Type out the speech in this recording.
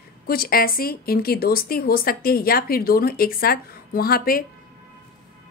कुछ ऐसी इनकी दोस्ती हो सकती है, या फिर दोनों एक साथ वहाँ पे।